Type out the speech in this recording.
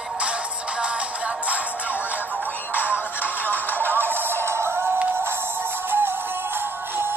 Tonight, got to do whatever we want. Young enough.